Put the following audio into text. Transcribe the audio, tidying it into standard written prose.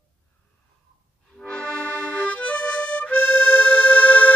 (no speech)